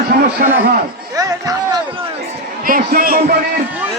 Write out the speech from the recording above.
সমস্যা না হয়। দর্শক মন্ডলীর।